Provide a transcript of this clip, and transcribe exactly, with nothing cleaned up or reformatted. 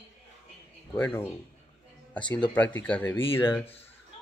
Bueno, haciendo prácticas de vidas.